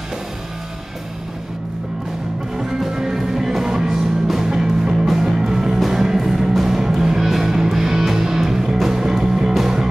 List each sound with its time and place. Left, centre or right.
2.5 s music: centre